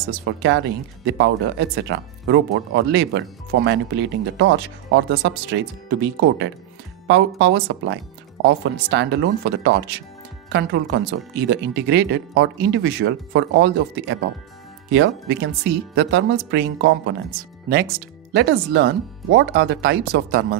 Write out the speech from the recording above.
For carrying the powder, etc. Robot or labor for manipulating the torch or the substrates to be coated. Power supply, often standalone for the torch. Control console, either integrated or individual for all of the above. Here we can see the thermal spraying components. Next, let us learn what are the types of thermal